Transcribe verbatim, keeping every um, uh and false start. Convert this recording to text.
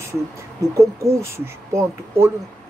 No concursos ponto olho.